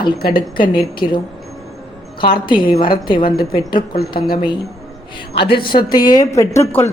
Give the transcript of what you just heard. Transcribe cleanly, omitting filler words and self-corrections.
கடுக்க நிற்கிறோம். கார்த்திகை வரத்தை வந்து பெற்றுக்கொள் தங்கமே, அதிர்ஷ்டத்தையே பெற்றுக்கொள்.